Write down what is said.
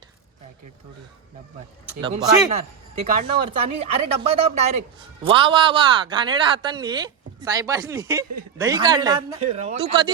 Packet थोडी, डब्बा. ते कोण डब्बा. काढणार? ते काढणार वरचा आणि अरे डब्बा दाब डायरेक्ट. वा वा वा, घाणेरड्या हातांनी साहेबांनी दही काढले. तू कधी?